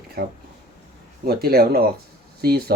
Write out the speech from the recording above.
ครับ งวดที่แล้วมันออก42